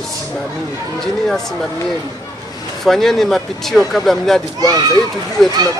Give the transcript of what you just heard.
Simamie injinia, simamieni, fanyeni mapitio kabla mradi kuanza, ili tujue tuna.